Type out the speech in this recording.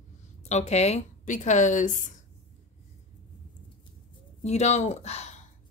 Okay? Because you don't.